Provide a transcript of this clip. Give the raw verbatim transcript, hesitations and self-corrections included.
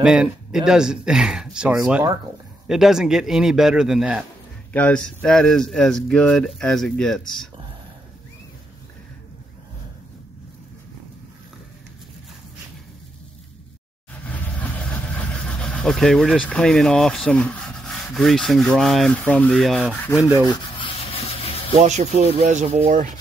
Man, it doesn't, sorry, what? Sparkle. It doesn't get any better than that. Guys, that is as good as it gets. Okay, we're just cleaning off some grease and grime from the uh, window washer fluid reservoir.